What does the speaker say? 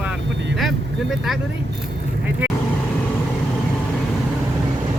แต้มขึ้นไปตักดูดิ ไอ้เท